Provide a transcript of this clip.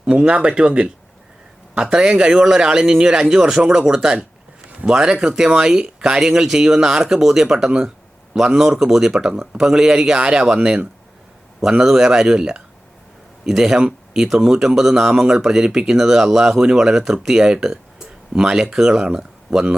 മുങ്ങാൻ പറ്റുമെങ്കിൽ അത്രയും കഴിവുള്ള ഒരാളിന് ഇനി ഒരു 5 വർഷവും കൂടെ കൊടുത്താൽ വളരെ കൃത്യമായി കാര്യങ്ങൾ ചെയ്യുമെന്ന് ആർക്ക് ബോധ്യപ്പെട്ടെന്ന്? വന്നോർക്ക് ബോധ്യപ്പെട്ടെന്ന്. അപ്പം നിങ്ങൾ വിചാരിക്കുക ആരാ വന്നേന്ന്. വന്നത് വേറെ ആരുമല്ല, ഇദ്ദേഹം ഈ 99 നാമങ്ങൾ പ്രചരിപ്പിക്കുന്നത് അള്ളാഹുവിന് വളരെ തൃപ്തിയായിട്ട് മലക്കുകളാണ് വന്ന്.